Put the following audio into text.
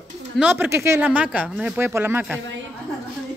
No, porque es que es la hamaca. No se puede por la hamaca.